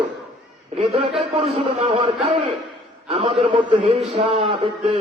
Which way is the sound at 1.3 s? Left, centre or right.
Right.